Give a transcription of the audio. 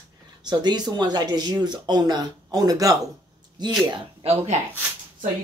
So these are the ones I just use on the go. Yeah, okay. So you